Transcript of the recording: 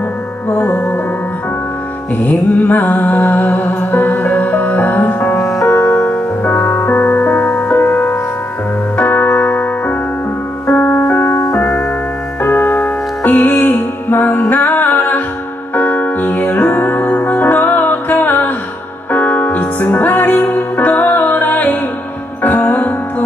を今。今なら言えるのか、偽りのない言